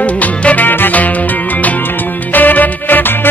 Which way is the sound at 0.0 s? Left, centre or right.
Left.